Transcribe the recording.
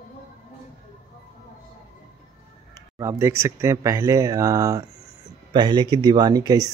आप देख सकते हैं पहले की दीवानी का इस।